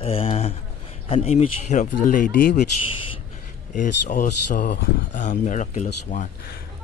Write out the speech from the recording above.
An image here of the lady, which is also a miraculous one.